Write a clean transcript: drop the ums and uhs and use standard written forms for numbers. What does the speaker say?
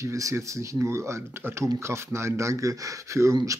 Ist jetzt nicht nur Atomkraft, nein, danke, für irgendeinen